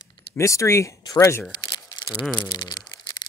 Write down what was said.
Mystery treasure.